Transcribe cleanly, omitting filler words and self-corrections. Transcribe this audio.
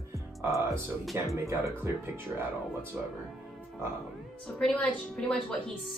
So he can't make out a clear picture at all whatsoever. So pretty much what he